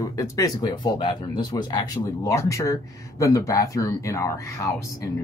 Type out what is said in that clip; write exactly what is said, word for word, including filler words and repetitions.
It's basically a full bathroom. This was actually larger than the bathroom in our house in New